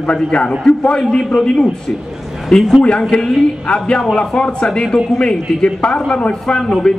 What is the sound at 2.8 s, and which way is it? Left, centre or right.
A man's voice, centre.